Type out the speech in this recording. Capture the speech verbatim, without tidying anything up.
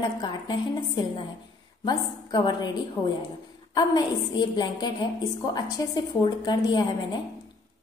ना काटना है ना सिलना है, बस कवर रेडी हो जाएगा। अब मैं इस ये ब्लैंकेट है इसको अच्छे से फोल्ड कर दिया है मैंने।